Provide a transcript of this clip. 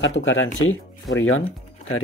Kartu garansi Furrion dari